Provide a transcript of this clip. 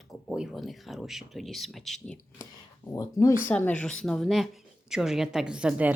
Ой, вони хороші, тоді смачні. От. Ну і саме ж основне, чого ж я так задерла.